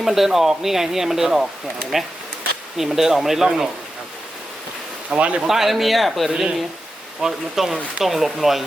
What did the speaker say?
มันเดินออกนี่ไงนี่ไงมันเดินออกเนี่ยเห็นไหม นี่มันเดินออกมาในร่องนี่ ครับ เอาไว้เนี่ยผม ใต้นั้นมีอ่ะเปิดดูดิมี เพราะมันต้องหลบหน่อย